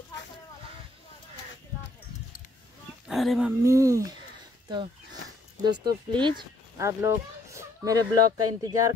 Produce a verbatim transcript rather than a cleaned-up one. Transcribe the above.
अरे मम्मी, तो दोस्तों प्लीज़ आप लोग मेरे ब्लॉग का इंतज़ार।